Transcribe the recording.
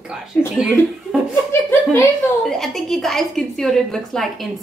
Gosh, I think you guys can see what it looks like in.